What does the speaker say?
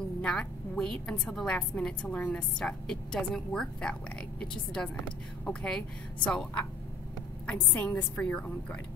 Not wait until the last minute to learn this stuff. It doesn't work that way. It just doesn't, okay? So I'm saying this for your own good.